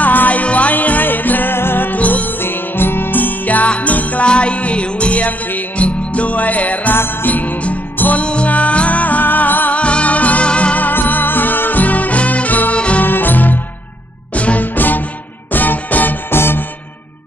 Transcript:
ไว้ให้เธอทุกสิ่ง จะมิไกลเวียงพิงด้วยรักจริงคนงาม